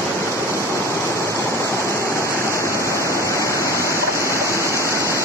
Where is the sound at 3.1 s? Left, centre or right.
Left.